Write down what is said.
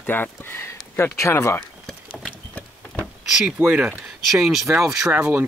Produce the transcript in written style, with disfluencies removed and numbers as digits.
That got kind of a cheap way to change valve travel and